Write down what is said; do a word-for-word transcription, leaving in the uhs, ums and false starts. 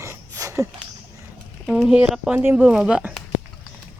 Ang hirap po din bumaba.